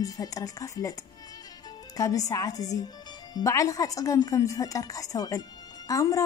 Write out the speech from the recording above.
ዝፈጠረልካ ፍለጥ። ካብዚ ሰዓት እዚ ባዕልኻ ጸገም ከም ዝፈጠርካ ኣስተውዕል። ኣእምራዊ።